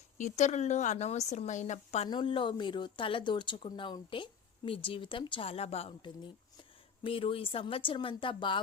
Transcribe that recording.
ఇతరులు అనవసరమైన పనుల్లో మీరు తల దూర్చకుండా ఉంటే మీ జీవితం చాలా బాగుంటుంది. మీరు ఈ సంవత్సరం అంతా బాగా.